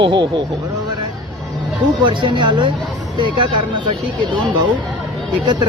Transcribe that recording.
हो हो हो. बरोबर आहे. खूप वर्षांनी आलोय ते एका कारणासाठी की दोन भाऊ एकत्र.